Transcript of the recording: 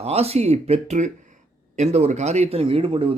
ஆசியை பெற்று எந்த ஒரு காரியத்திலும் ஈடுபடுவது.